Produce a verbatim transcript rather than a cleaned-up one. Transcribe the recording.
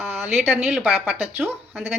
Litre నీళ్ళు పట్టచ్చు. అందుకని.